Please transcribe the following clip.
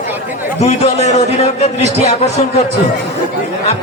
দুই দলের অধিনায়কদের দৃষ্টি আকর্ষণ করছি।